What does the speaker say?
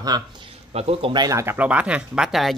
Ha. Và cuối cùng đây là cặp loa bass ha, bass.